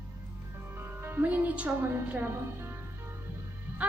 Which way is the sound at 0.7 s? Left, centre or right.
Right.